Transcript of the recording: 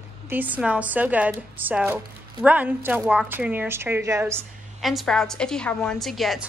These smell so good, so run, don't walk to your nearest Trader Joe's and Sprouts if you have one to get.